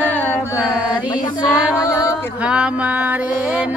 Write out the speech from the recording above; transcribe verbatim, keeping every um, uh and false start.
बरिस हमारे।